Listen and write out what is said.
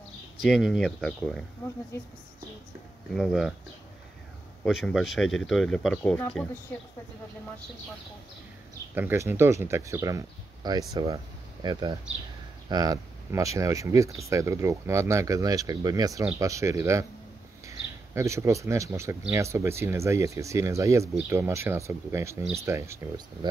Тени нет такой. Можно здесь посидеть. Ну да. Очень большая территория для парковки. На будущее, кстати, да, для машин парковки. Там, конечно, тоже не так все прям айсово. Это машины очень близко стоят друг к другу. Но однако, знаешь, как бы место все равно пошире, да? Это еще просто, знаешь, может, как не особо сильный заезд. Если сильный заезд будет, то машина особо, конечно, не станешь, небось, там, да?